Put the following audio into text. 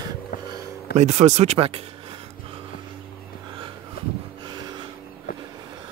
Made the first switchback.